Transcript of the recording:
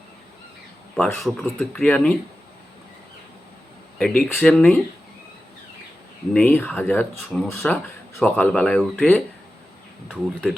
পার্শ্ব প্রতিক্রিয়া নেই, অ্যাডিকশন নেই, নেই হাজার সমস্যা। সকালবেলায় উঠে ঢুলতে।